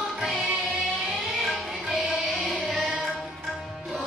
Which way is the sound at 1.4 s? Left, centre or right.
Centre.